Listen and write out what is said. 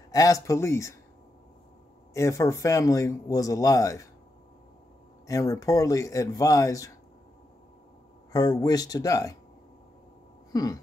Asked police if her family was alive and reportedly advised her wish to die.